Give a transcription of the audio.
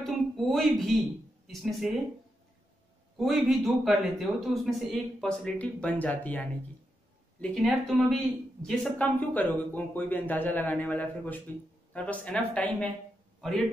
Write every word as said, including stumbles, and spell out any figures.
तुम कोई भी इसमें से कोई भी दो कर लेते हो तो उसमें से एक पॉसिबिलिटी बन जाती है आने की। लेकिन यार तुम अभी ये सब काम क्यों करोगे, को, कोई भी अंदाजा लगाने वाला फिर कुछ भी, तुम्हारे पास एनफ टाइम है और ये।